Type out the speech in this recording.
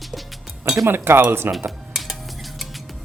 అంటే మనకు కావాల్సినంత.